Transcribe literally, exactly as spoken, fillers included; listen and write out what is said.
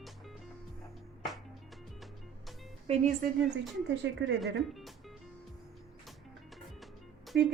Beni izlediğiniz için teşekkür ederim.